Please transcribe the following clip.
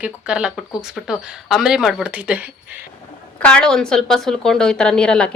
ಕುಕ್ಕರಲ್ಲಿ ಹಾಕ್ಬಿಟ್ಟು ಕೂಗಿಸ್ಬಿಟ್ಟು ಅಂಬಲಿ ಮಾಡಿಬಿಡ್ತಿದ್ದೆ. ಕಾಳು ಒಂದು ಸ್ವಲ್ಪ ಸುಲ್ಕೊಂಡು ಈ ಥರ ನೀರಲ್ಲಿ ಹಾಕಿ.